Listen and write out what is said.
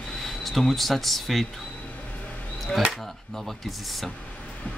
Estou muito satisfeito com essa nova aquisição.